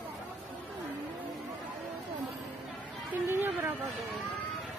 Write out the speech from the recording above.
Tingginya berapa tuh?